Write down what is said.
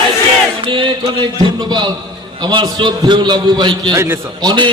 অনেক অনেক ধন্যবাদ আমার শ্রদ্ধেয় লাবু ভাইকে। অনেক।